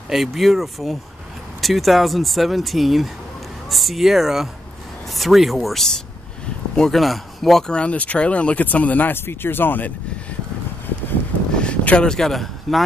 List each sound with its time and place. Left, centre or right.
0.1 s speech: centre
7.7 s speech: left
11.5 s a sound: centre
12.1 s speech: centre